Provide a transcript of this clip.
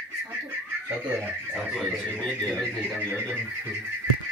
6 tuổi. 6 tuổi à? 6 tuổi chưa biết được, gì đâu nhớ được.